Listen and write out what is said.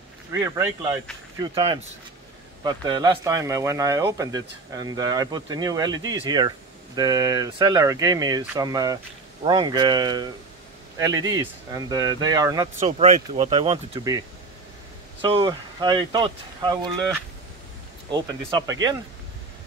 Rear brake light a few times, but last time when I opened it and I put the new LEDs here, the seller gave me some wrong LEDs, and they are not so bright what I wanted to be. So I thought I will open this up again.